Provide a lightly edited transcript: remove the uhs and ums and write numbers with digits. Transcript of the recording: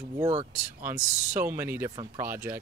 Worked on so many different projects.